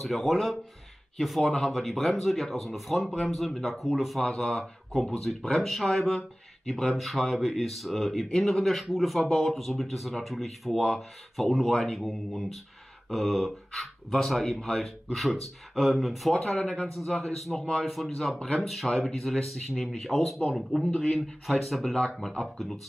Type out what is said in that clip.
Zu der Rolle. Hier vorne haben wir die Bremse, die hat auch so eine Frontbremse mit einer Kohlefaser-Komposit-Bremsscheibe. Die Bremsscheibe ist im Inneren der Spule verbaut, somit ist sie natürlich vor Verunreinigungen und Wasser eben halt geschützt. Ein Vorteil an der ganzen Sache ist nochmal von dieser Bremsscheibe, diese lässt sich nämlich ausbauen und umdrehen, falls der Belag mal abgenutzt